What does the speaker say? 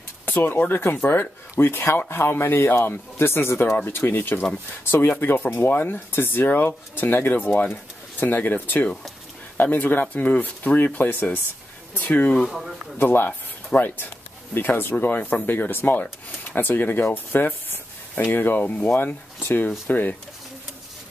So in order to convert, we count how many distances there are between each of them. So we have to go from 1 to 0 to negative 1 to negative 2. That means we're going to have to move 3 places to the left, right, because we're going from bigger to smaller. And so you're going to go fifth, and you're going to go 1, 2, 3.